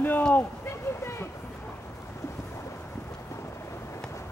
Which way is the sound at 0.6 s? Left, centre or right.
Left.